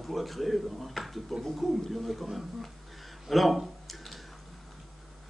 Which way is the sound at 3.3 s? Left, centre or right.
Centre.